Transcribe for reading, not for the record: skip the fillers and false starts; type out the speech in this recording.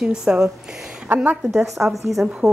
So I knocked the dust off these and pulled.